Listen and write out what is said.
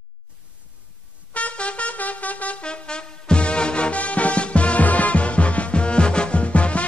(no speech)